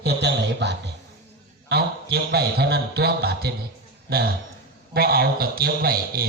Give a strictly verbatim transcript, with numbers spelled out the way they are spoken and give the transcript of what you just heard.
เฮ็ดจังไดบาดนี่ เอาเก็บไว้เท่านั้นตัวบาดที่นี่นะ บ่เอาก็เก็บไว้เอ